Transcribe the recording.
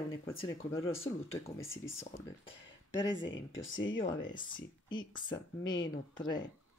Un'equazione col valore assoluto e come si risolve. Per esempio, se io avessi x meno 3.